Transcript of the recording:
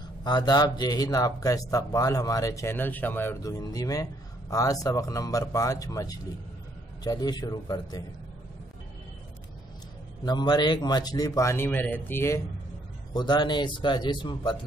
आदाब, जय हिंद। आपका इस्तकबाल हमारे चैनल शमा उर्दू हिंदी में। आज सबक नंबर 5 मछली। चलिए शुरू करते हैं। नंबर 1, मछली पानी में रहती है। खुदा ने इसका जिस्म पतला।